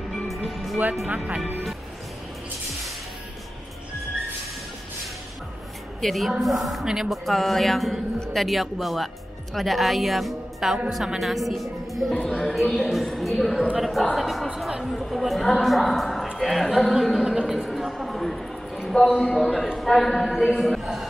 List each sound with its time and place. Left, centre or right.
0.5 s music: centre
1.1 s speech: right
5.9 s a woman's voice: centre
12.1 s a woman's voice: centre
14.1 s a sound: centre
14.8 s a woman's voice: centre
16.9 s a sound: centre
19.0 s a man's voice: centre
19.3 s a man's voice: centre